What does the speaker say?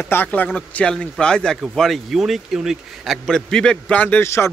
তাক লাগানো challenging price, একেবারে ইউনিক ইউনিক, একবারে বিবেক ব্র্যান্ডের।